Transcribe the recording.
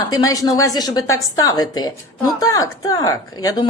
Ти маєш на увазі, щоб так ставити? Ну так. Я думаю.